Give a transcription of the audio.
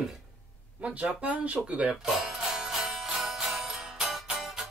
まあ、ジャパン色がやっぱ。